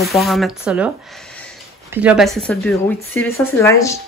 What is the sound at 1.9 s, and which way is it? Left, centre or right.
Speech, centre.